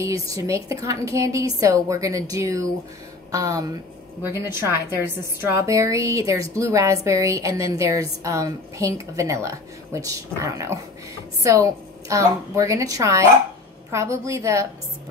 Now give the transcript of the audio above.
Used to make the cotton candy. So we're gonna do, we're gonna try. There's a strawberry, there's blue raspberry, and then there's pink vanilla, which I don't know. So we're gonna try probably the